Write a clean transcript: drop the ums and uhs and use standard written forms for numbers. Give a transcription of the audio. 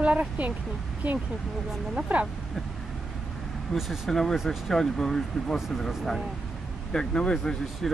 Okularach pięknie, pięknie to wygląda, naprawdę. Muszę się na łyso ściąć, bo już mi włosy zrastają. Jak na łyso się ścina.